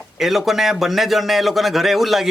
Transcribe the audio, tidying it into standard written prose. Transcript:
એ લોકોને બંને જણને એ લોકોને ઘરે એવું જ લાગ્યું.